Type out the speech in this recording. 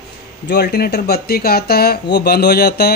जो अल्टरनेटर बत्ती का आता है वो बंद हो जाता है।